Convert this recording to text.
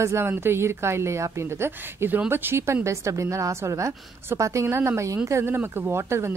வந்துட்டு இருக்கா இல்லையா அப்படின்றது. இது ரொம்ப cheap and best அப்படின்னு தான் நான் சொல்லுவேன். ஸோ பார்த்தீங்கன்னா நம்ம எங்கேருந்து நமக்கு வாட்டர் வந்து.